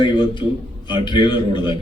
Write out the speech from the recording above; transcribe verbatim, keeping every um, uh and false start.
ಇವತ್ತು ಆ ಟ್ರೇಲರ್ ನೋಡಿದಾಗ.